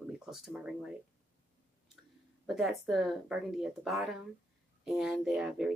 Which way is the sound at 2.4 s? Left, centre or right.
Centre.